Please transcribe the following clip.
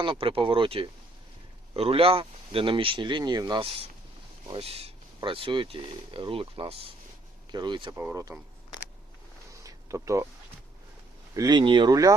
При повороті руля динамічні лінії в нас ось працюють, і рулик в нас керується поворотом. Тобто лінії руля.